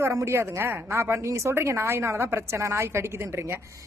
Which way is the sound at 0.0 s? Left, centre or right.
Right.